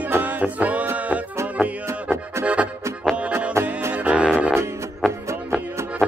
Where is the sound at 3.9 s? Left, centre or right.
Right.